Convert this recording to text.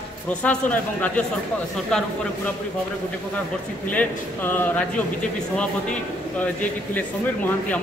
ପ୍ରଶାସନ ଏବଂ ରାଜ୍ୟ ସରକାର ଉପରେ ପୁରାପୁରି ଭାବରେ ଗୋଟେ ପ୍ରକାର ବର୍ଷିଥିଲେ ରାଜ୍ୟ ବିଜେପି ସଭାପତି ଯିଏକି ଥିଲେ ସମୀର ମହାନ୍ତି।